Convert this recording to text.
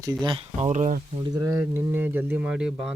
ಹಚ್ಚಿದ್ದೆ. ಅವ್ರು ನೋಡಿದರೆ ನಿನ್ನೆ ಜಲ್ದಿ ಮಾಡಿ ಬಾ.